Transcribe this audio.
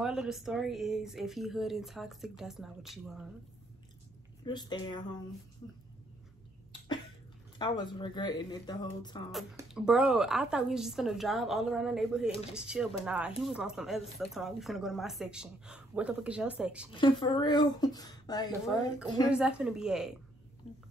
Moral of the story is, if he hood and toxic, that's not what you want. Just stay at home. I was regretting it the whole time. Bro, I thought we was just gonna drive all around the neighborhood and just chill, but nah, he was on some other stuff. Talking about we finna go to my section. What the fuck is your section? For real. Like, the fuck? Where's that finna be at?